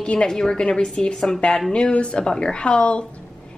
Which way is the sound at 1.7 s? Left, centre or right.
Left.